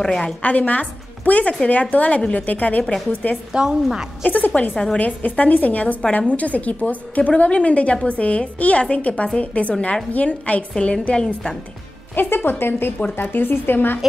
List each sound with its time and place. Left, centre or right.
0.2 s a woman's voice: left
2.8 s a woman's voice: centre
3.1 s a woman's voice: left
3.5 s a woman's voice: centre
4.2 s a woman's voice: left
12.4 s a woman's voice: left